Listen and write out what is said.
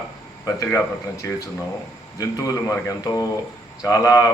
పత్రికా ప్రకటన చేస్తున్నాము. జంతువులు మనకు ఎంతో చాలా.